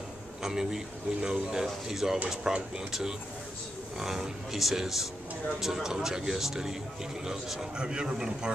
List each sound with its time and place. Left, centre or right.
0.4 s speech: centre
7.7 s speech: centre